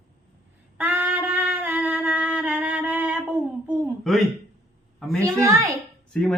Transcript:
ตาดาดาดาดาดาดาดาปุ่มปุ่ม เฮ้ย ชิม Amazing เลย สีเหมือน